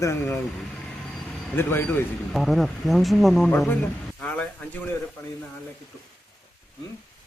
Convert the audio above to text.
നിങ്ങളങ്ങ് പോയി. എന്നിട്ട് വൈകിട്ട് പൈസ. സാറേ, ഒരു അത്യാവശ്യം വന്നുകൊണ്ടായിരുന്നു. കുഴപ്പമില്ല, നാളെ 5 മണി വരെ പണിയുന്ന ആളിനെ കിട്ടും. ഉം?